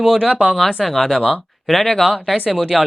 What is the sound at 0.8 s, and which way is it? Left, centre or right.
Speech, centre.